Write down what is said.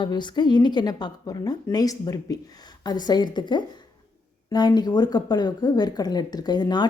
வியூஸ்க்கு இன்றைக்கி என்ன பார்க்க போகிறோன்னா நைஸ் பர்பி. அது செய்கிறதுக்கு நான் இன்றைக்கி ஒரு கப் அளவுக்கு வேர்க்கடலை எடுத்திருக்கேன். இது.